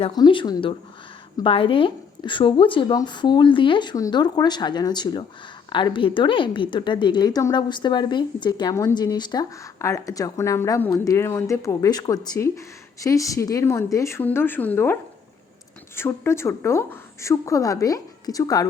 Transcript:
এরকমই সুন্দর। বাইরে সবুজ এবং ফুল দিয়ে সুন্দর করে সাজানো ছিল। আর ভেতরটা দেখলেই তোমরা বুঝতে পারবে যে কেমন জিনিসটা। আর যখন আমরা মন্দিরের মধ্যে প্রবেশ করছি, সেই সিঁড়ির মধ্যে সুন্দর সুন্দর ছোট্ট ছোট্ট সূক্ষ্মভাবে কিছু কারু।